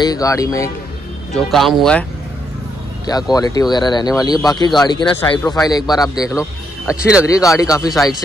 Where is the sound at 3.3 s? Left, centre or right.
Centre.